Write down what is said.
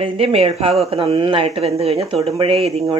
ഇതിന്റെ മേൽഭാഗമൊക്കെ നന്നായിട്ട് വെന്ത് കഴിഞ്ഞ് തൊടുമ്പോഴേ ഇതിങ്ങോട്ട്.